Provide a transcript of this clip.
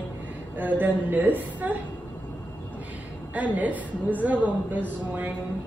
d'un œuf. Un œuf. Nous avons besoin.